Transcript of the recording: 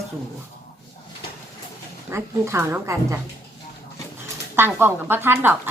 สู่ มากินข้าวนำกันจ้ะ ตั้งกล้องกับบ่ทันดอก